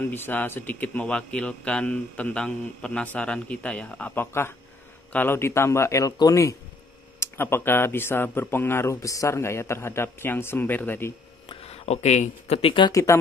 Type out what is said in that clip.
Bisa sedikit mewakilkan tentang penasaran kita ya, apakah kalau ditambah elko nih, apakah bisa berpengaruh besar nggak ya terhadap yang sember tadi? Oke, ketika kita